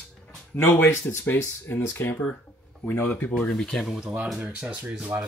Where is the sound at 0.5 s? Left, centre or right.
Left.